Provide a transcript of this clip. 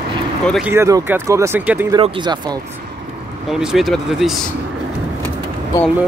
Ik hoop dat ik dat ook had. Ik hoop dat zijn ketting er ook eens afvalt. Ik wil eens weten wat het is. Allee.